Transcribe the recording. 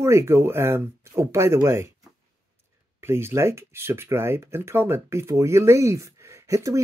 Before you go, oh, by the way, please like, subscribe and comment before you leave. Hit the wee